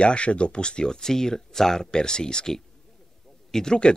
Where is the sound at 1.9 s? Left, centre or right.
Left.